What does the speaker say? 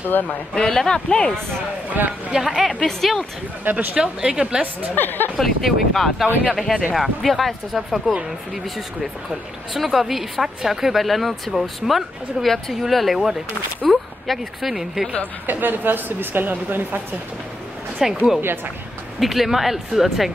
Bedre end mig. Lad være blæs. Jeg har bestilt. Jeg er bestilt, ikke blæst. Fordi det er jo ikke rart. Der er jo ingen, der vil have det her. Vi har rejst os op for at gå nu, fordi vi synes sgu, det er for koldt. Så nu går vi i Fakta og køber et eller andet til vores mund, og så går vi op til Jule og laver det. Jeg gik sgu ind i en hæk. Hvad er det første, vi skal, når vi går ind i Fakta? Tag en kurv. Ja, tak. Vi glemmer altid at tage en